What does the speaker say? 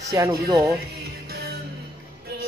Xiano Doodle.